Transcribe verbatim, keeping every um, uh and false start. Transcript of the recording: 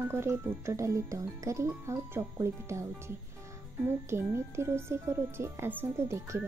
ଘରେ ବୁଟ ଡାଲି ତରକାରୀ ଆଉ ଚକୁଳି ପିଠା ହେଉଛି। ମୁଁ କେମିତି ରୋଷେଇ କରୁଛି, ଆସନ୍ତୁ ଦେଖିବା।